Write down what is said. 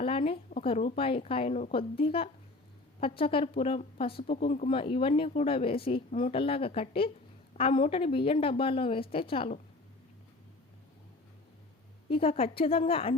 అలానే ఒక రూపాయి కాయను, కొద్దిగా పచ్చకర్పూరం, పసుపు కుంకుమ ఇవన్నీ కూడా వేసి మూటలాగా కట్టి ఆ మూటని బియ్యం డబ్బాలో వేస్తే చాలు. ఇక ఖచ్చితంగా.